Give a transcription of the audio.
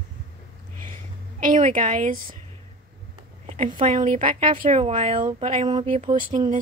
Anyway, guys, I'm finally back after a while, but I won't be posting this.